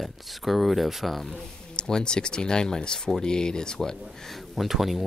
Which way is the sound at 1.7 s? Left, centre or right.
Centre.